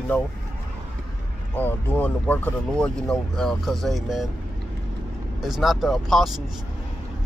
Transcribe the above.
You know, doing the work of the Lord, you know, because, hey, man, it's not the apostles.